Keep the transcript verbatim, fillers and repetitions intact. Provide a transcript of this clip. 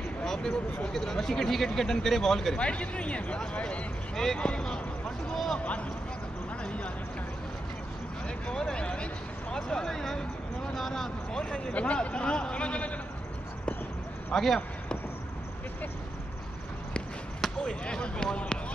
आपने वो फोन के दौरान। ठीक है ठीक है ठीक है, डन करे, बॉल करे। एक कौन है यार? कौन है ये? आ गया।